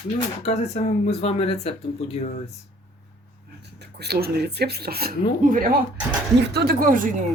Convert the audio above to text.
Ну, оказується, ми з вами рецептом поділились. Это такой сложный рецепт стал. Ну, Прямо никто такого в жизни.